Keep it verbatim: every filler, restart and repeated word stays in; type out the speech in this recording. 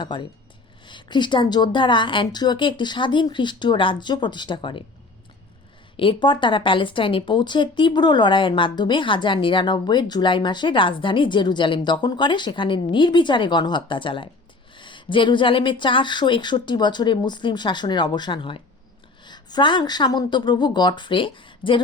করে। খ্রিস্টান যোদ্ধারা অ্যান্টিওকে একটি স্বাধীন খ্রিস্টীয় রাজ্য প্রতিষ্ঠা করে। এরপর তারা প্যালেস্টাইনে পৌঁছে তীব্র লড়াইয়ের মাধ্যমে হাজার নিরানব্বইয়ের জুলাই মাসে রাজধানী জেরুজালেম দখল করে, সেখানে নির্বিচারে গণহত্যা চালায়। জেরুজালেমে চারশো একষট্টি বছরে মুসলিম শাসনের অবসান হয়। Frank সামন্তপ্রভু Godfrey জেরু।